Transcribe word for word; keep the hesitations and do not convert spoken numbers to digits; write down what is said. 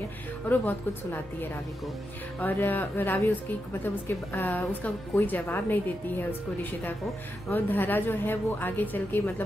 और वो बहुत कुछ सुनाती है रावी को। और रावी उसकी मतलब उसके आ, उसका कोई जवाब नहीं देती है उसको, रिशिता को। और धरा जो है वो आगे चल के मतलब।